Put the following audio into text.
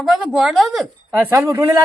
તો ગોડો છે. અસલ મોટું નહીં.